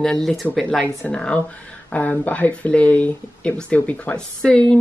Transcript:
A little bit later now, but hopefully it will still be quite soon.